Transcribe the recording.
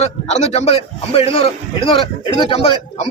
650, 50, 700, 700, 750.